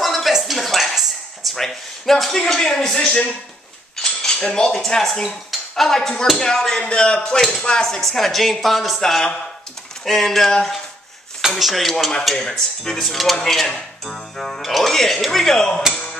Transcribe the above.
I'm the best in the class. That's right. Now, speaking of being a musician and multitasking, I like to work out and play the classics, kind of Jane Fonda style. And let me show you one of my favorites. Do this with one hand. Oh yeah, here we go.